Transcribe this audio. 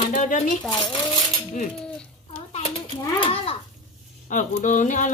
Đâu cho ní. Ừ. Ờ, cụ đồ ní.